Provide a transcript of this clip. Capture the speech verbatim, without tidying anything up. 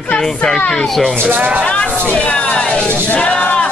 You, thank you so much.